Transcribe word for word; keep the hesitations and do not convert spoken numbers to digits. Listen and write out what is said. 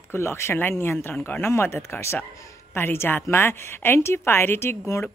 को लक्षणलाई नियन्त्रण गर्न मद्दत गर्छ। पारिजातमा एन्टिपाइरेटिक गुण।